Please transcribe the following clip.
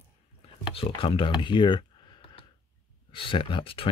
So I'll come down here, set that to